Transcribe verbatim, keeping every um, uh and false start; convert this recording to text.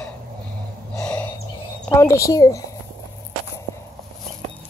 Down to here.